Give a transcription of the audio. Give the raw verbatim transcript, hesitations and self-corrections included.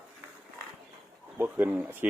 บ่ขึ้น